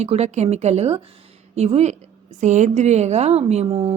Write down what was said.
కూడా కెమికల్. ఇవి సేంద్రియంగా మేము.